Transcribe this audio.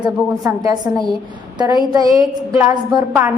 बघून सांगते असं नाही आहे. तर इथं एक ग्लासभर पाणी.